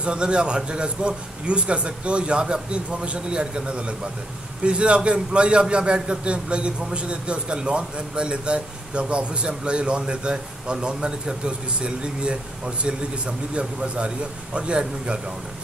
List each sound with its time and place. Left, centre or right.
0.0 s a man's voice: right